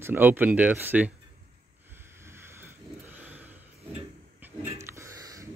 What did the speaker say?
It's an open diff, see?